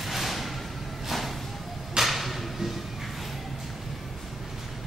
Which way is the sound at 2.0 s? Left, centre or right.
Centre.